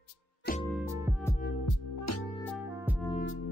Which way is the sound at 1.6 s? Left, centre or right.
Left.